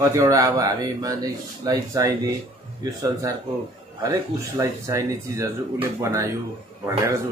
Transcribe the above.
कतिवटा अब हामी मानिसलाई चाहिने यो संसारको हरेक उसलाई चाहिने चिजहरू उसले बनायो भनेर।